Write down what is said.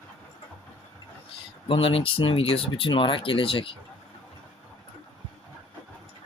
Bunların ikisinin videosu bütün olarak gelecek.